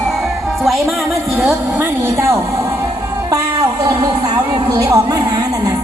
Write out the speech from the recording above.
สวยมากมาสิเลิกมาหนีเจ้า เป้าเอิญลูกสาวลูกเขยออกมาหานั่นน่ะ